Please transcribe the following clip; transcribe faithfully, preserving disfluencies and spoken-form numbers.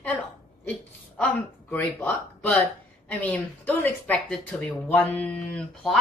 And it's a um, great book, but I mean, don't expect it to be one plot.